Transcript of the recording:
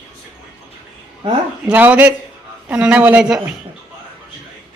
हा. जाऊ दे, त्यांना नाही बोलायचं.